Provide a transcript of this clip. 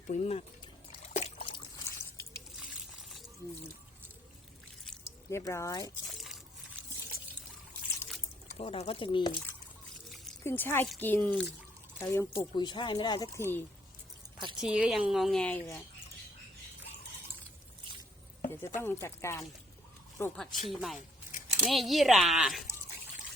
ปุ๋ยหมัก เรียบร้อย พวกเราก็จะมี ขึ้นช่ายกิน เรายังปลูกกุยช่ายไม่ได้สักที ผักชีก็ยังงอแงอยู่เลย เดี๋ยวจะต้องจัดการ ปลูกผักชีใหม่ นี่ยี่หร่า